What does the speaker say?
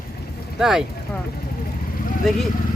তাই? হ্যাঁ। দেখি।